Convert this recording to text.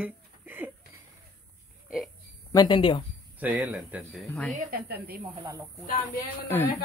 ¿Me entendió? Sí, le entendí. Sí, que entendimos la locura. También una vez.